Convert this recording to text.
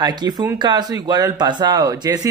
Aquí fue un caso igual al pasado. Jesse.